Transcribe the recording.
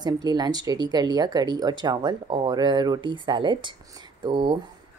Simply lunch ready कर लिया, कढ़ी और चावल और रोटी सैलेड। तो।